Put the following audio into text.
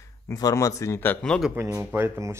Информации не так много по нему, поэтому.